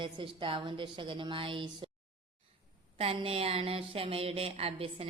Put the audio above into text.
സൃഷ്ടാവും രക്ഷകനുമായ ഈശോ തന്നെയാണ് ക്ഷമയുടെ അഭ്യസന.